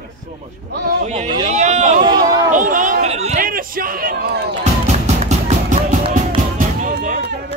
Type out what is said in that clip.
So much better. Oh, yeah, Leo. Hold on. And a shot.